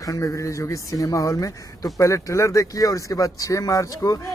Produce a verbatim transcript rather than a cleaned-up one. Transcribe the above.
में भी रिलीज होगी सिनेमा हॉल में। तो पहले ट्रेलर देखिए और इसके बाद छह मार्च को।